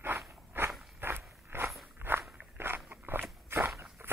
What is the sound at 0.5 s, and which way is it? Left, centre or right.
Walk, right.